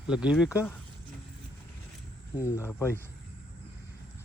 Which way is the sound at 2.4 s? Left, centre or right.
Centre.